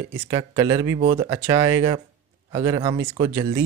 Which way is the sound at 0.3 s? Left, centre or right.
Centre.